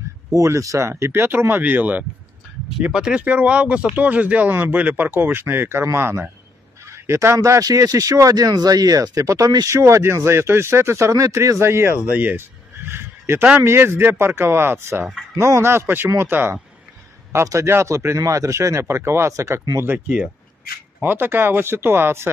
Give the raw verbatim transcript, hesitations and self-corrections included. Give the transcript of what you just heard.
Улица и Петру Мовилы. И по тридцать первое августа тоже сделаны были парковочные карманы. И там дальше есть еще один заезд, и потом еще один заезд. То есть с этой стороны три заезда есть. И там есть где парковаться. Но у нас почему-то автодятлы принимают решение парковаться как мудаки. Вот такая вот ситуация.